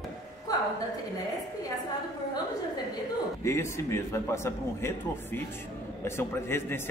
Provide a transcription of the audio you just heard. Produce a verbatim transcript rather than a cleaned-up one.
Qual? Da Telesp? Assinado por Ramos de Azevedo? Esse mesmo, vai passar por um retrofit, vai ser um prédio residencial.